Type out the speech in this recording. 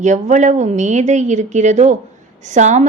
எவ்வளவு மேதை இருக்கிறதோ, சாம.